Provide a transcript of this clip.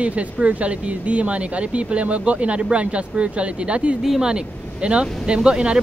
Seh spirituality is demonic. And di people dem weh go inna di branch of spirituality, that is demonic. Yuh know, dem go inna di